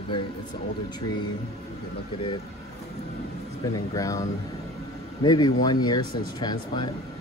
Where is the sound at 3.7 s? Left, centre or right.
Centre.